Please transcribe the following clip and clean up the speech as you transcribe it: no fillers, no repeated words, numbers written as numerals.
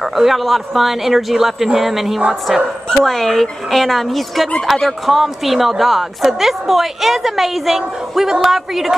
We got a lot of fun energy left in him, and he wants to play, and he's good with other calm female dogs. So this boy is amazing. We would love for you to